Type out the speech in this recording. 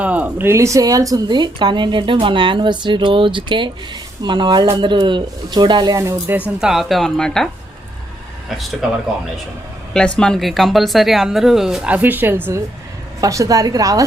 Release చేయాల్సి ఉంది, కానీ ఏంటంటే మన యానివర్సరీ రోజుకే మన వాళ్ళందరూ చూడాలి అనే ఉద్దేశంతో ఆపామన్నమాట. Next colour combination. Plus మనకి కంపల్సరీ అందరూ అఫీషియల్స్ ఫస్ట్ తారీఖు.